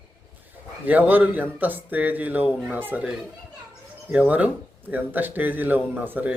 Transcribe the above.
ఎవరు ఎంత స్టేజీలో ఉన్నా సరే, ఎవరు ఎంత స్టేజీలో ఉన్నా సరే.